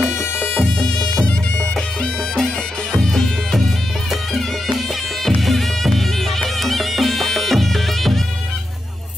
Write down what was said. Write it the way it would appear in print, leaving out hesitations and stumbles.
(no speech)